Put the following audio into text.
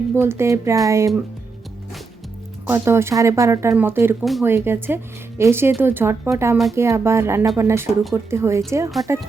বলতে প্রায় কত 12:30টার মতো এরকম হয়ে গেছে। এসে তো ঝটপট আমাকে আবার রান্নাবান্না শুরু করতে হয়েছে। হঠাৎ।